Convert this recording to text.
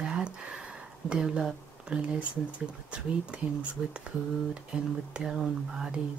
That develop relationship with three things, with food and with their own bodies.